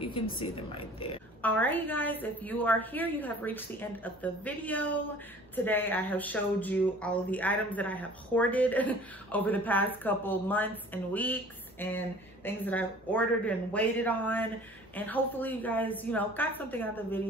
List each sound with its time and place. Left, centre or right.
0.0 s speech: centre
1.4 s speech: centre